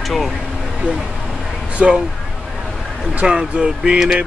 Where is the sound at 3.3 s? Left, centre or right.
Centre.